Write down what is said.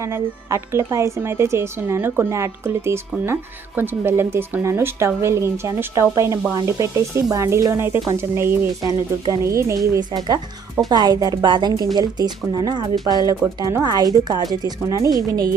Channel. అటుకుల పాయసం అయితే చేస్తున్నాను. కొన్ని అటుకులు తీసుకున్నా, కొంచెం బెల్లం తీసుకున్నాను. స్టవ్ వెలిగించాను. స్టవ్ పైన బాండి పెట్టేసి బాండీలోనైతే కొంచెం నెయ్యి వేసాను, దుర్గా నెయ్యి. నెయ్యి వేసాక ఒక 5-6 బాదం గింజలు తీసుకున్నాను, అవి పగల కొట్టాను. 5 కాజు తీసుకున్నాను. ఇవి నెయ్యి.